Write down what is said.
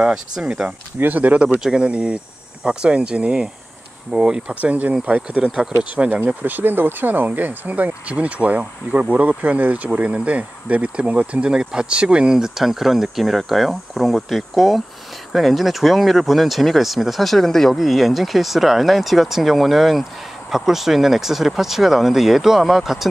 싶습니다. 위에서 내려다 볼 적에는 이 박서 엔진이 뭐 이 박서 엔진 바이크들은 다 그렇지만 양옆으로 실린더가 튀어나온 게 상당히 기분이 좋아요. 이걸 뭐라고 표현해야 될지 모르겠는데 내 밑에 뭔가 든든하게 받치고 있는 듯한 그런 느낌이랄까요? 그런 것도 있고 그냥 엔진의 조형미를 보는 재미가 있습니다. 사실 근데 여기 이 엔진 케이스를 R90 같은 경우는 바꿀 수 있는 액세서리 파츠가 나오는데 얘도 아마 같은